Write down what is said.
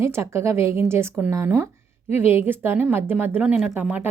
చక్కగా వేగించేసుకున్నాను. ఇవి వేగిస్తాను. మధ్య మధ్యలో నేను టమాటా.